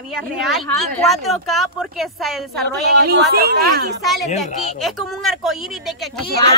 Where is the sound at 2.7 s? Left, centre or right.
Right.